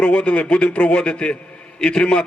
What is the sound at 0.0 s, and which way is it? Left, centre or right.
A man's voice, left.